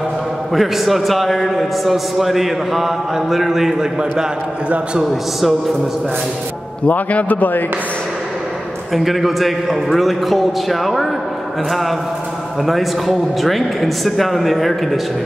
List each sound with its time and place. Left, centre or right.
0.5 s a man's voice: centre
6.9 s a man's voice: left
8.9 s a man's voice: centre
12.6 s a man's voice: centre